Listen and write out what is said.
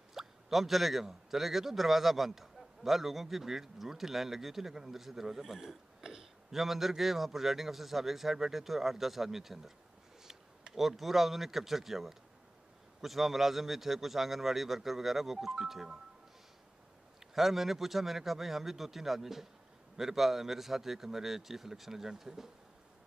तो हम चले गए वहाँ, चले गए तो दरवाज़ा बंद था। बाहर लोगों की भीड़ ज़रूर थी, लाइन लगी हुई थी, लेकिन अंदर से दरवाज़ा बंद था। जब हम अंदर गए, वहाँ प्रिजाइडिंग अफसर साहब एक साइड बैठे थे और 8-10 आदमी थे अंदर, और पूरा उन्होंने कैप्चर किया हुआ था। कुछ वहाँ मुलाजिम भी थे, कुछ आंगनबाड़ी वर्कर वगैरह वो कुछ भी थे वहाँ। खैर मैंने पूछा, मैंने कहा भाई हम भी 2-3 आदमी थे, मेरे साथ एक मेरे chief election agent थे।